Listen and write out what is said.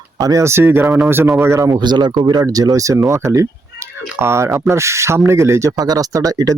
আমি আছি গ্রামের নাম হচ্ছে নবগ্রাম, উপজেলা কবিরহাট, জেলা হচ্ছে নোয়াখালী। আর আপনার সামনে গেলে যে ফাঁকা রাস্তাটা, এটা।